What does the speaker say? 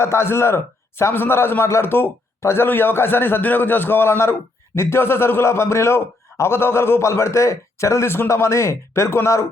తహసీల్దార్ శ్యామసుందరరాజు మాట్లాడుతూ ప్రజలు ఈ అవకాశాన్ని సద్వినియోగం చేసుకోవాలన్నారు. నిత్యావసర సరుకుల పంపిణీలో అవకతవకలకు పాల్పడితే చర్యలు తీసుకుంటామని పేర్కొన్నారు.